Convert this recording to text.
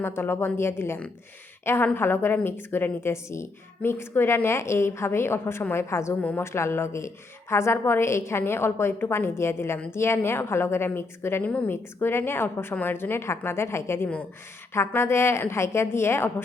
মতো লবণ দিয়ে দিলাম। এখন ভালো করে মিক্স করে নিতেছি। মিক্স করে নে এইভাবেই অল্প সময় ভাজুমু মশলার লগে। ভাজার পরে এইখানে অল্প একটু পানি দিয়ে দিলাম। দিয়ে নে ভালো করে মিক্স করে নিমু। মিক্স করে নে অল্প সময়ের জন্য ঢাকনা দিয়ে ঢাইকা দিমু। ঢাকনা দিয়ে ঢাইকা দিয়ে অল্প।